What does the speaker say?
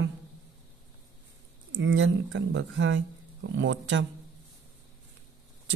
Nhân căn bậc 2 cộng 100.